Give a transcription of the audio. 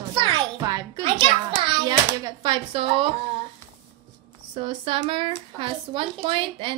5. 5. Good job. I got 5. Yeah, you got 5. So Summer has 1 point and